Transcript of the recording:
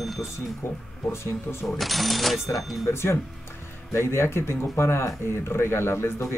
0.5% sobre nuestra inversión. La idea que tengo para regalarles Dogecoin.